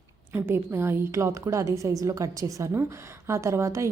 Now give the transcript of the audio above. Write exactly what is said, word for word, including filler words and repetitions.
ఈ క్లాత్ కూడా అదే సైజులో కట్ చేశాను. ఆ తర్వాత.